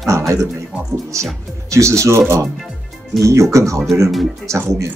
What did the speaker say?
哪来的梅花不离乡？就是说，你有更好的任务在后面。